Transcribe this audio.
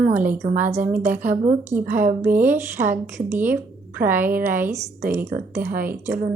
আলাইকুম। আজ আমি দেখাবো কিভাবে শাক দিয়ে ফ্রাইড রাইস তৈরি করতে হয়। চলুন।